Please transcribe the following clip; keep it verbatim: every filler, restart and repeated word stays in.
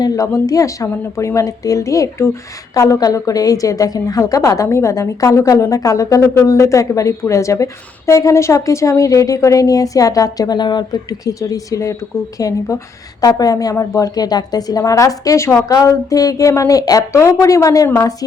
লবণ দিয়ে আর সামান্য পরিমাণে তেল দিয়ে একটু কালো কালো করে, এই যে দেখেন হালকা বাদামি বাদামি, কালো কালো না, কালো কালো করলে তো একেবারেই পুড়ে যাবে। তো এখানে সব কিছু আমি রেডি করে নিয়েছি। আর রাত্রেবেলার অল্প একটু খিচুড়ি ছিল, এটুকু খেয়ে নিব। তারপরে আমি আমার বরকে ডাকতেছিলাম। আর আজকে সকাল থেকে মানে এত পরিমাণের মাছি।